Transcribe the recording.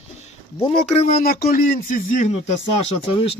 Воно криве на колінці зігнуте, Саша, це лишнє.